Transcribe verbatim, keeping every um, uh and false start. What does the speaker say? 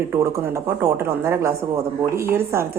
ഇട്ട് കൊടുക്കുന്നുണ്ട്. അപ്പോൾ ടോട്ടൽ ഒന്നര ഗ്ലാസ് ഗോതമ്പ് പൊടി. ഈ ഒരു സ്ഥാനത്ത്.